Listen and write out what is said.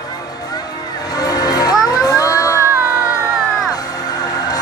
Whoa, whoa, whoa, whoa.